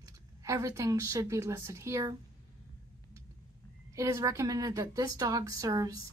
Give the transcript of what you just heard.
Everything should be listed here. It is recommended that this dog serves